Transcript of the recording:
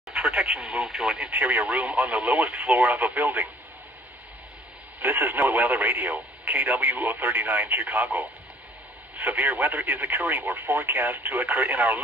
Protection, move to an interior room on the lowest floor of a building. This is NOAA Weather Radio, KWO 39 Chicago. Severe weather is occurring or forecast to occur in our